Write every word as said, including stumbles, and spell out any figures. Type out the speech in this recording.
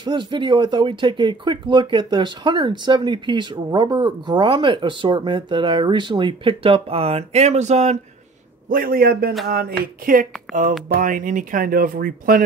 For this video, I thought we'd take a quick look at this one hundred seventy piece rubber grommet assortment that I recently picked up on Amazon. Lately, I've been on a kick of buying any kind of replenishment.